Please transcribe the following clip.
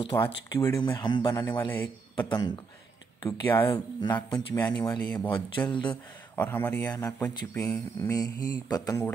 तो आज की वीडियो में हम बनाने वाले हैं एक पतंग, क्योंकि आज नागपंचमी आने वाली है बहुत जल्द और हमारे यहाँ नागपंचमी में ही पतंग।